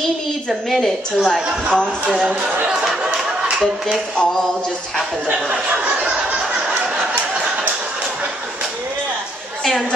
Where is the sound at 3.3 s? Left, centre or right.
Centre.